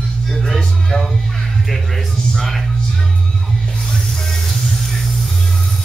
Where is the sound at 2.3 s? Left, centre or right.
Centre.